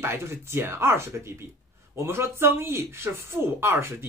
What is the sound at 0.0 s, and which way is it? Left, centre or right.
Speech, right.